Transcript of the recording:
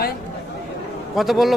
কত বললো?